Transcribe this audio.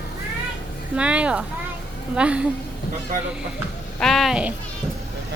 ไม่บ่ บาย ไปไป ไป.